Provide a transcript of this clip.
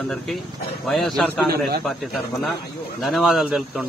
అందరికీ వైఎస్ఆర్ కాంగ్రెస్ పార్టీ తరఫున ధన్యవాదాలు తెలుపుతున్నాం.